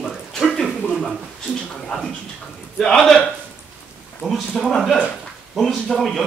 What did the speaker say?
말해. 절대 흥분하면 안 돼. 침착하게, 아주 침착하게. 야, 안 돼! 너무 침착하면 안 돼. 너무 침착하면.